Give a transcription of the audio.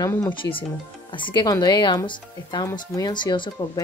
Muchísimo, así que cuando llegamos estábamos muy ansiosos por ver.